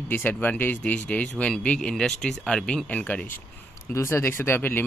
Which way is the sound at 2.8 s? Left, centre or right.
Left.